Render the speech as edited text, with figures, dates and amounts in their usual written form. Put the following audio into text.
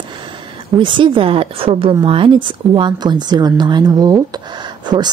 We see that for bromine it's 1.09 volt, for